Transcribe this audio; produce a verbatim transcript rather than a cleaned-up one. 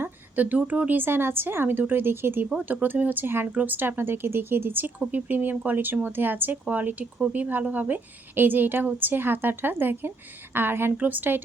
তো দুটো ডিজাইন আছে, আমি দুটোই দেখিয়ে দিব। তো প্রথমে হচ্ছে হ্যান্ড গ্লোভসটা আপনাদেরকে দেখিয়ে দিচ্ছি। খুবই প্রিমিয়াম কোয়ালিটির মধ্যে আছে, কোয়ালিটি খুবই ভালো হবে। এই যে এটা হচ্ছে হাতাটা দেখেন, আর হ্যান্ড গ্লোভসটা এটা।